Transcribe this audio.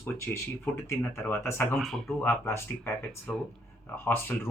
వచ్చేసి ఫుడ్ తిన్న తర్వాత సగం ఫుడ్ ఆ ప్లాస్టిక్ ప్యాకెట్స్లో హాస్టల్.